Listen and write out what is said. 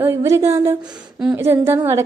ഇവരൊക്കെ ഇതെന്താണ്.